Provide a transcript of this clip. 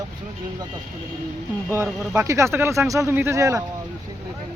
घेऊन जात असतो लगेच. बरं बरं बाकी कास्तकाराला सांगसाल तुम्ही इथंच यायला? विषय नाही काही.